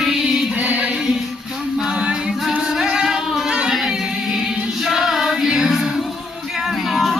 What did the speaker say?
Day.